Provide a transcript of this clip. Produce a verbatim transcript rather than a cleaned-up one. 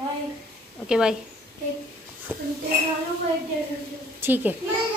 Okay bye, ठीक है।